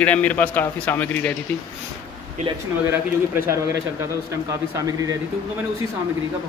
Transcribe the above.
Time मेरे पास काफ़ी सामग्री रहती थी इलेक्शन वगैरह की, जो कि प्रचार वगैरह चलता था उस टाइम काफ़ी सामग्री रहती थी, तो मैंने उसी सामग्री का।